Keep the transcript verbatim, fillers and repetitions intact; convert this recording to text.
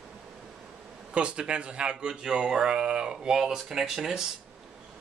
Of course, it depends on how good your uh, wireless connection is.